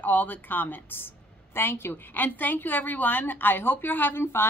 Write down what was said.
All the comments. Thank you. And thank you, everyone. I hope you're having fun.